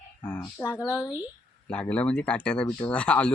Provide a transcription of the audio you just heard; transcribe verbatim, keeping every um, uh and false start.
हां. लागला नाही. लागलं म्हणजे काट्याला बिट्याला आलो.